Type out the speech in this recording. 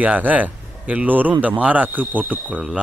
எல்லோரும் இந்த மாறாக்கு போட்டுக்கொள்ளலாம்.